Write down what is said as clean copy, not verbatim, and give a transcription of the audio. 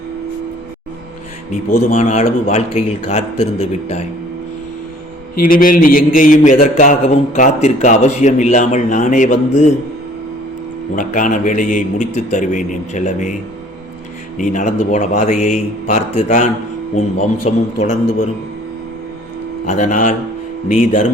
நீ போதுமான அளவு வாழ்க்கையில் காத்திருந்து விட்டாய். இனிமேல் நீ எங்கேயும் எதற்காகவும் காத்திருக்க அவசியம் இல்லாமல் நானே வந்து உனக்கான வேலையை முடித்து தருவேன் என் செல்லமே. நீ நடந்து போன பாதையை பார்த்து தான் உன் வம்சமும் தொடர்ந்து வரும். அதனால் நீ தர்ம.